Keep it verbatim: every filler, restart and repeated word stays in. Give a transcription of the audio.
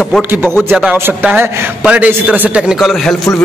Support की बहुत ज्यादा आवश्यकता है। पर डे इसी तरह से टेक्निकल और हेल्पफुल।